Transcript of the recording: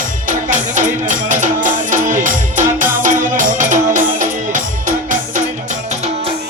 પ્રકાશભાઈને મળનારી, આટાવાળી રોગડાવાળી પ્રકાશભાઈને મળનારી.